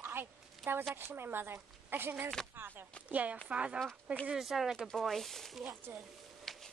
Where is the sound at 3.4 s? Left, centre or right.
Right.